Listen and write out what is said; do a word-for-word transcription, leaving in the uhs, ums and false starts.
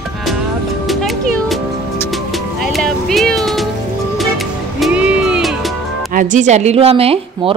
Thank you, I love you. ଆଜି ଚାଲିଲୁ ଆମେ ମୋର।